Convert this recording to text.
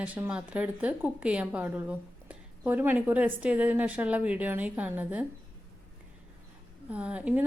ശേഷം മാത്രമേ എടുത്ത് കുക്ക് ചെയ്യാൻ പാടുള്ളൂ. അപ്പോൾ 1 മണിക്കൂർ റെസ്റ്റ് ചെയ്തതിന് ശേഷമുള്ള വീഡിയോ ആണ് ഈ കാണുന്നത്. ഇനി.